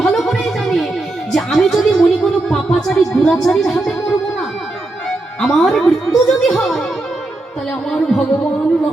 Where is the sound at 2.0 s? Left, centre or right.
Centre.